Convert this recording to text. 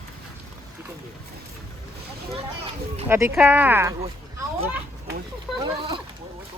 สวัสดีค่ะ